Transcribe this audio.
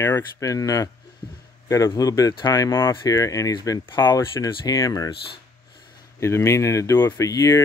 Eric's been got a little bit of time off here, and he's been polishing his hammers. He's been meaning to do it for years.